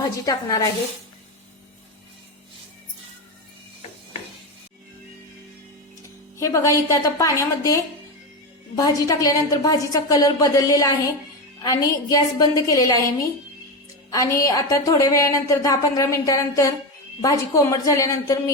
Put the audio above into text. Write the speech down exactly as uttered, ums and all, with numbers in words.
भाजी टाकणार आहे. हे बघा, इथं आता पाण्यामध्ये भाजी टाकल्यानंतर भाजीचा कलर बदललेला आहे आणि गॅस बंद केलेला आहे मी. आणि आता थोड्या वेळानंतर दहा पंधरा मिनिटानंतर भाजी कोमट झाल्यानंतर मी.